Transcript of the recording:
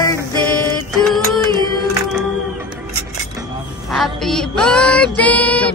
Birthday to you. Happy birthday.